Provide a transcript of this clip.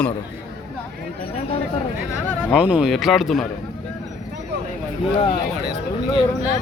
అవును, ఎట్లా ఆడుతున్నారు?